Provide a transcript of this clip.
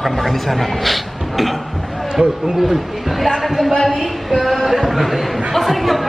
Makan-makan di sana. Oh, tunggu. Kita akan kembali ke. Oh, sering.